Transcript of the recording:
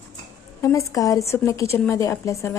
नमस्कार, स्वप्न किचनमध्ये आपल्या सर्वांचे.